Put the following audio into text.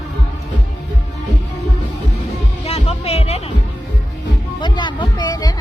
ย่านบ่เปเด้น่ะ เพิ่นย่านบ่เปเด้น่